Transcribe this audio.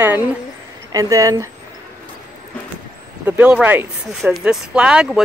And then the Bill of Rights. It says this flag was